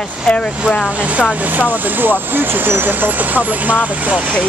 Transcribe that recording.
Eric Brown and Sandra Sullivan, who are fugitives in both the public mob assault case.